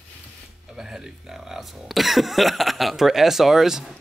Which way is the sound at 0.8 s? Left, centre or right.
Centre.